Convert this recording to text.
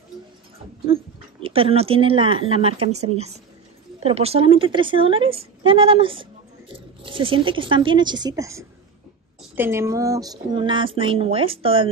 Pero no tiene la marca, mis amigas. Pero por solamente 13 dólares, vean nada más. Se siente que están bien hechecitas. Tenemos unas Nine West, todas.